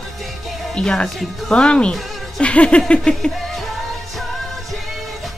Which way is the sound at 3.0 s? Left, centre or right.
Centre.